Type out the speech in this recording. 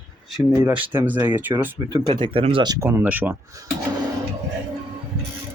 Şimdi ilaçlı temizliğe geçiyoruz. Bütün peteklerimiz açık konumda şu an.